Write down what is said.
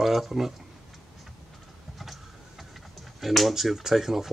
Up on it. And once you've taken off